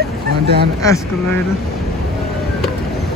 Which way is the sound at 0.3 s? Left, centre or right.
Right.